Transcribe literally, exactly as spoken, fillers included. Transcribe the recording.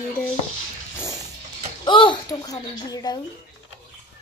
Weirdo. Oh, don't call me weirdo.